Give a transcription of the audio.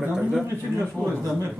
Да, ну, не скорость, да, ми.